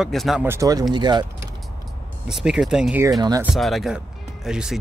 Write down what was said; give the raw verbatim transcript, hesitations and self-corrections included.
There's not much storage when you got the speaker thing here, and on that side I got, as you see,